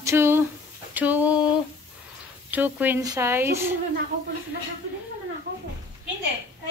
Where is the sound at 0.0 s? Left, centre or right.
Centre.